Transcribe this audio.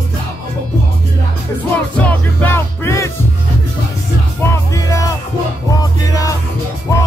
It's what I'm talking about, bitch. Walk it out, walk it out, walk.